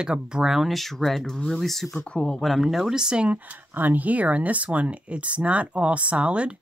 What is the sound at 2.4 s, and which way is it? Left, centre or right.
Speech, centre.